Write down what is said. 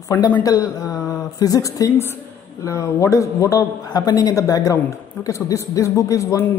Fundamental physics things, what are happening in the background. Okay, so this book is one.